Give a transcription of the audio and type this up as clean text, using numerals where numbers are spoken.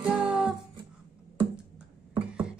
بزاف.